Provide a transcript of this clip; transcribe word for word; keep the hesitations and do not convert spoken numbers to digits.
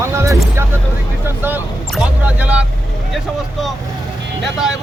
বাংলাদেশ জাতীয়তাবাদী কৃষক দল বাঁকুড়া জেলার যে সমস্ত নেতা এবং।